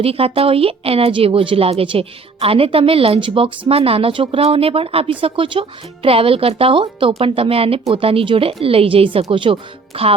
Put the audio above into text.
ખાતા હોઈએ એના જેવો જ લાગે છે. આને તમે લંચ બોક્સમાં નાના છોકરાઓને પણ આપી શકો છો. ટ્રાવેલ કરતા હો તો પણ તમે આને પોતાની જોડે લઈ જઈ શકો છો.